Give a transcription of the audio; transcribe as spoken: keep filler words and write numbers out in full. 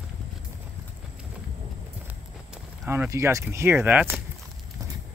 I don't know if you guys can hear that.